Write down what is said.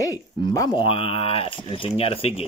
Vamos a enseñar si.